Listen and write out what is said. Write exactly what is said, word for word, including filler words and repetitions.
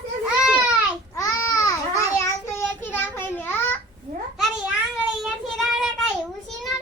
ઓય ઓય, તારી આંગળી એથી રાખવાની હો. તારી આંગળી એથી રાખે, કઈ ઉસી ન.